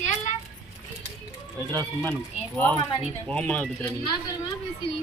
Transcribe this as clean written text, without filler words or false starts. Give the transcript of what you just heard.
பவித்ரா, சும்மா எனக்கு கோவமான பவித்ரா நீ. என்ன பெருமா பேசி நீ?